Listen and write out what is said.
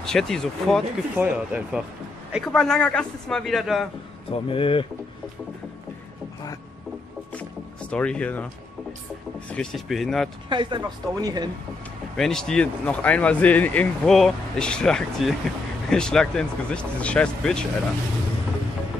Ich hätte die sofort gefeuert einfach. Ey, guck mal, ein langer Gast ist mal wieder da. Tommy. Story hier, ne? Ist richtig behindert. Heißt einfach Stony Hen. Wenn ich die noch einmal sehe irgendwo, ich schlag die. Ich schlag dir ins Gesicht, diese scheiß Bitch, Alter.